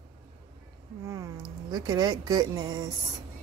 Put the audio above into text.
Look at that goodness.